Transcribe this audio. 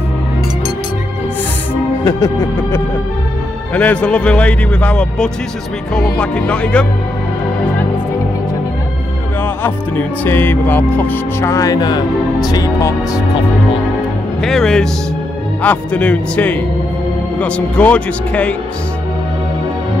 And there's the lovely lady with our butties, as we call them back in Nottingham. Here we are, afternoon tea with our posh china teapot, coffee pot. Here is afternoon tea. We've got some gorgeous cakes.